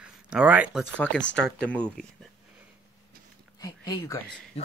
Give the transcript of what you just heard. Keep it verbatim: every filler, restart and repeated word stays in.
Alright, let's fucking start the movie. Hey, hey, you guys. You